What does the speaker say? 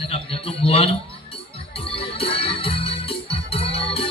นะครับ เนี่ย ลุงบัวเนาะ